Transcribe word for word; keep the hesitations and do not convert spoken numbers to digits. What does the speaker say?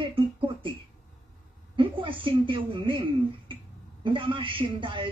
Tout kote. M kwè si m te ou menm, m ta mache m ta.